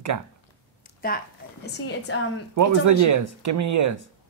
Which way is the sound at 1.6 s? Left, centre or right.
Left.